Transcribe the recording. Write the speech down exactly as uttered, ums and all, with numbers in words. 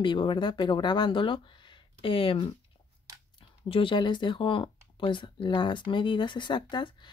Vivo, ¿verdad? Pero grabándolo, eh, yo ya les dejo pues las medidas exactas.